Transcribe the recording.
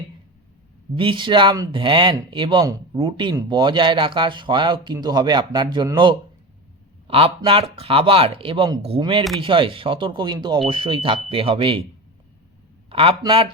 বিশ্রাম, ধ্যান এবং রুটিন বজায় রাখা সহায়ক কিন্তু হবে আপনার জন্য। আপনার খাবার এবং ঘুমের বিষয়ে সতর্ক কিন্তু অবশ্যই থাকতে হবে। আপনার।